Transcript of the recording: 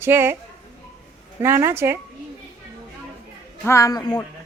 છે, નાના છે. હા, આમ.